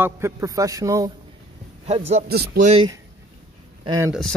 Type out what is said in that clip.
Cockpit Professional, heads-up display, and